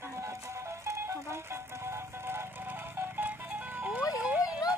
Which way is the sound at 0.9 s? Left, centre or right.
Right.